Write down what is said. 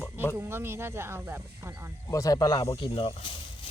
ในถุงก็มีถ้าจะเอาแบบอ่อน บ่ใส่ปลาร้าบ่กินดอก